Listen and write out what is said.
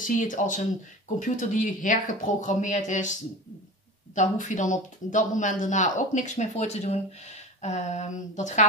Zie het als een computer die hergeprogrammeerd is. Daar hoef je dan op dat moment daarna ook niks meer voor te doen. Dat gaat.